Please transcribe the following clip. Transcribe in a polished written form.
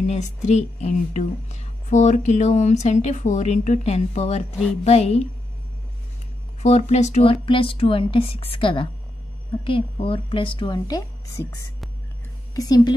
Minus 3 into 4 kilo ohms అంటే 4 into 10 power 3 by 4 plus 2, 4 plus 2 అంటే 6 కదా. ఓకే, 4 ప్లస్ 2 అంటే 6. సింపుల్.